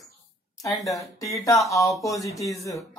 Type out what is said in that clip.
And theta opposite is